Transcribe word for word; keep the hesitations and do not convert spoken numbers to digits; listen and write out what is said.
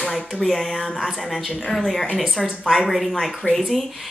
Like three A M as I mentioned earlier, and it starts vibrating like crazy.